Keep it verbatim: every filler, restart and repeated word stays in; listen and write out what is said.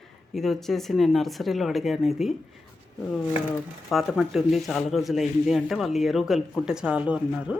ఇది వచ్చేసి నేను నర్సరీలో అడిగాను. ఇది పాత మట్టి ఉంది, చాలా రోజులు అయింది అంటే వాళ్ళు ఎరువు కలుపుకుంటే చాలు అన్నారు.